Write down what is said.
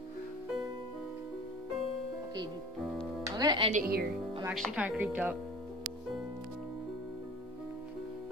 Okay, dude. I'm gonna end it here. I'm actually kind of creeped out.